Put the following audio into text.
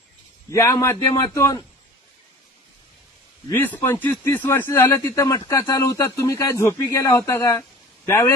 या माध्यमातून 20, 25, 30 वर्ष झालं तिथं मटका चालू होता. तुम्ही काय झोपी गेला होता का त्यावेळेस?